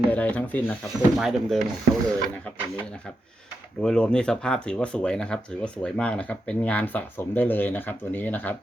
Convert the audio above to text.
ใดๆทั้งสิ้นนะครับต้นไม้เดิมๆของเขาเลยนะครับตัวนี้นะครับ โดยรวมนี่สภาพถือว่าสวยนะครับ ถือว่าสวยมากนะครับ เป็นงานสะสมได้เลยนะครับ ตัวนี้นะครับ